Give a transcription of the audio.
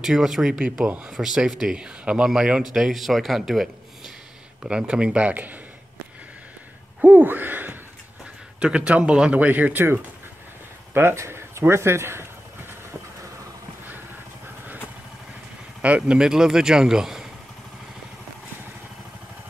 Two or three people for safety. I'm on my own today, so I can't do it. But I'm coming back. Whew! Took a tumble on the way here too. But it's worth it. Out in the middle of the jungle.